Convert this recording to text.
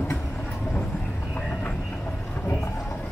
(no speech)